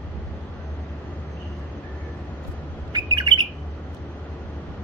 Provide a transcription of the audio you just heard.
(no speech)